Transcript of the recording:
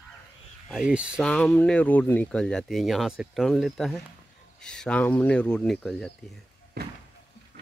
ये सामने रोड निकल जाती है, यहाँ से टर्न लेता है, सामने रोड निकल जाती है।